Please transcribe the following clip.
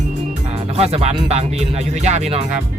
นครสวรรค์บางบินอยุธยาพี่น้องครับ